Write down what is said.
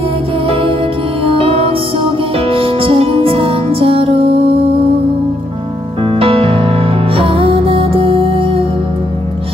기억 속에 작은 상자로 하나 둘.